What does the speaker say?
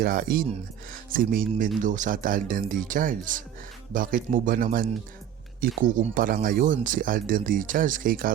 Sirain si Maine Mendoza at Alden Richards. Bakit mo ba naman ikukumpara ngayon si Alden Richards kay